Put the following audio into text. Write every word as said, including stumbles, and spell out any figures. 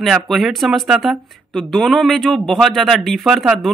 अपने आप को हेड समझता था। तो दोनों में जो बहुत ज़्यादा डिफर था, दोनों।